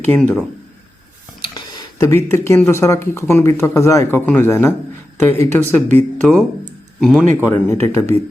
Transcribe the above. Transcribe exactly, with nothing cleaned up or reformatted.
কেন্দ্র। তো বৃত্তের কেন্দ্র ছাড়া কি কখনো বৃত্ত আঁকা যায়? কখনো যায় না। তো এটা হচ্ছে বৃত্ত, মনে করেন এটা একটা বৃত্ত।